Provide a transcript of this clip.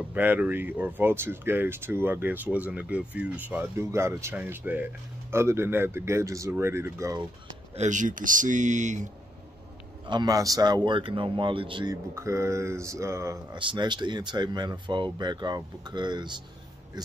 Battery or voltage gauge too, I guess, wasn't a good fuse, so I do gotta change that. Other than that, the gauges are ready to go. As you can see, I'm outside working on Molly G because I snatched the intake manifold back off because it's